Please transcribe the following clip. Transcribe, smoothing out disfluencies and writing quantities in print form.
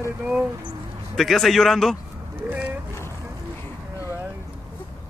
¿Te quedas ahí llorando?